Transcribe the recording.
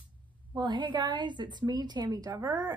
Well, hey guys, it's me, Tammy Dever,